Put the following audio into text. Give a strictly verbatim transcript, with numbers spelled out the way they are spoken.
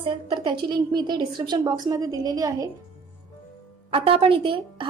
असेल तर त्याची लिंक मी इथे डिस्क्रिप्शन बॉक्समध्ये दिलेली आहे. आता आपण इथे हा.